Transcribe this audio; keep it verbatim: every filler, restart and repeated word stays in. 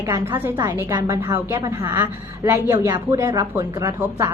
การค่าใช้จ่ายในการบรรเทาแก้ปัญหา และเยียวยาผู้ได้รับผลกระทบจาก